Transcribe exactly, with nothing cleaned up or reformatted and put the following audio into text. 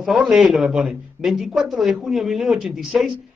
Favor, léelo, me pone. veinticuatro de junio de mil novecientos ochenta y seis.